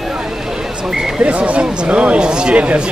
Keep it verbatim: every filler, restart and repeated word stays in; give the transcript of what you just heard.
trece cinco, no, diecisiete.